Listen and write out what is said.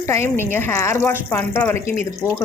Time நீங்கள் hair wash பண்ணுற வரைக்கும் இது போக.